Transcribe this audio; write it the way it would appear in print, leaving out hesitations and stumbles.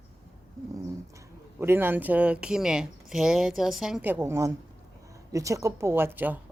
우리는 저 김해 대저생태공원 유채꽃 보고 왔죠.